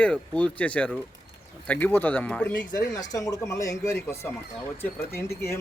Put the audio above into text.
పూర్తి చేశారు, తగ్గిపోతుందమ్మా. ఇప్పుడు మీకు జరిగిన నష్టం కూడా మళ్ళీ ఎంక్వైరీకి వస్తాం అక్క. వచ్చే ప్రతి ఇంటికి ఏం.